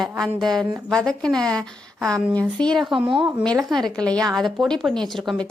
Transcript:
அந்த வதக்கின சீரகமும் மிளகும் இருக்கு இல்லையா, அதை பொடி பண்ணி வச்சுருக்கோம்.